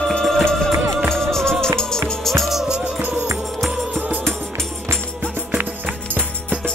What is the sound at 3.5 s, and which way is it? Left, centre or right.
Music, centre.